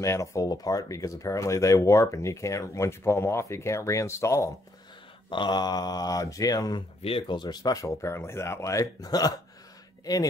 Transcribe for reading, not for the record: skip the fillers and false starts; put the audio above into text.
Manifold apart because apparently they warp and you can't, once you pull them off, you can't reinstall them. GM vehicles are special apparently that way. Anyway.